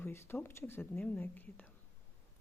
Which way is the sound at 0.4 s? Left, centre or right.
Left.